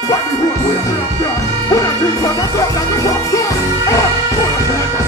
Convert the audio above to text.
Body road we a black. We a drink on the club like a popcorn. Oh,